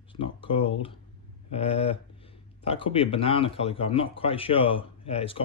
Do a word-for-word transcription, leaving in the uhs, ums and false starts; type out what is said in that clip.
It's not cold. Uh, that could be a banana calico, I'm not quite sure. Uh, it's got